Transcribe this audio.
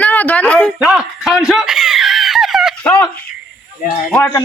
ના રોધવાનું. લા, ખાવાનું છું? હા. હોય કે.